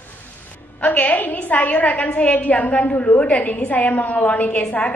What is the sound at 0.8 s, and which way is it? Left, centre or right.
A woman's voice, left.